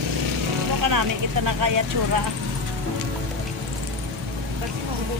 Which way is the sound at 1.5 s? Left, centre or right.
Right.